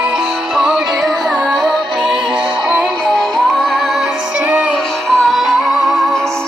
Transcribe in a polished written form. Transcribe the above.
Won't you help me on the last day?